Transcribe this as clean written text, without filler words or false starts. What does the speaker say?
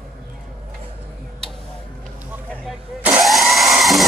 (no speech)